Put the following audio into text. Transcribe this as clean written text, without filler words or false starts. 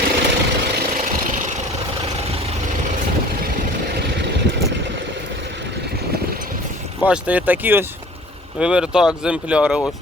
Бачите, є такі ось виверта екземпляри ось.